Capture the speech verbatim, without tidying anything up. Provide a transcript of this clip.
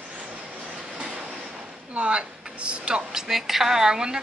Like, stopped their car. I wonder.